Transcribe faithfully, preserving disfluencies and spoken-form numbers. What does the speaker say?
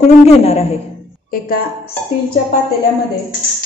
उकळून घेणार आहे. एका स्टीलच्या पातेल्यामध्ये.